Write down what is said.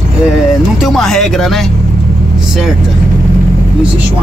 Não tem uma regra, né? Certa. Não existe uma